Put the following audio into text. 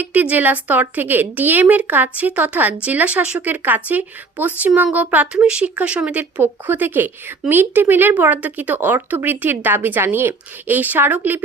একটি জেলা স্তর থেকে ডিএম এর কাছে তথা জেলা শাসকের কাছে পশ্চিমবঙ্গ প্রাথমিক শিক্ষা সমিতির পক্ষ থেকে মিড ডে মিলের বরাদ্দকৃত অর্থ বৃদ্ধির দাবি জানিয়ে এই স্মারকলিপি।